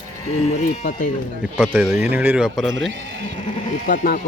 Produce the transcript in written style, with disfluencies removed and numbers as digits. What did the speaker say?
ಈ ಮರಿ 25. 25. ಏನು ಹೇಳಿರಿ ವ್ಯಾಪಾರ ಅಂದ್ರಿ? 24.